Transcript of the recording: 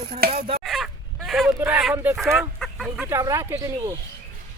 তো বন্ধুরা, এখন দেখছো মুরগিটা আমরা কেটে নিব।